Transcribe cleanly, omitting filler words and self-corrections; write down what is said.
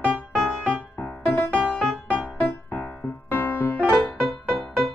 (no speech)